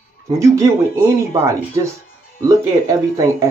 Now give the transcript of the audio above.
When you get with anybody, just look at everything.